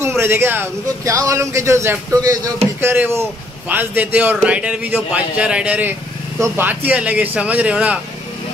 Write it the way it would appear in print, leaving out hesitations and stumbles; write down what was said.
घूम रहे थे क्या? उनको क्या मालूम कि जो ज़ेप्टो के जो पिकर है वो पास देते हैं और राइडर भी जो बादशाह राइडर है तो बात ही अलग है, समझ रहे हो ना।